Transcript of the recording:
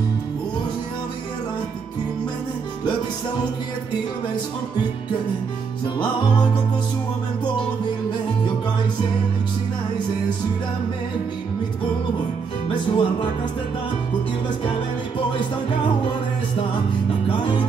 Vuosia vierähti 10, Löpissä luki, et Ilves on ykkönen. Se lauloi koko Suomen polville, jokaiseen yksinäiseen sydämeen mimmit ulvoi. Me sua rakastetaan, kun Ilves käveli pois takahuoneestaan. Ja kaikki.